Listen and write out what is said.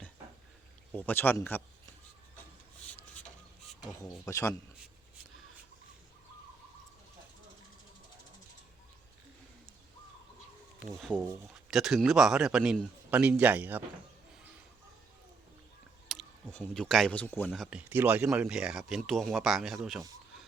โอ้ปลาช่อนครับ โอ้โหปลาช่อน โอ้โห จะถึงหรือเปล่าครับเนี่ยปลานิลใหญ่ครับ โอ้โหอยู่ไกลพอสมควรนะครับนี่ที่ลอยขึ้นมาเป็นแพครับ เห็นตัวหัวปลาไหมครับท่านผู้ชม